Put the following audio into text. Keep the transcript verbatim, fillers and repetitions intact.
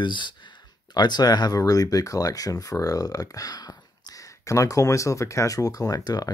Is I'd say I have a really big collection for a, a... Can I call myself a casual collector? I